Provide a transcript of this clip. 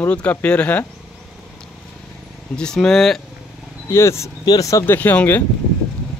अमरूद का पेड़ है, जिसमें ये पेड़ सब देखे होंगे।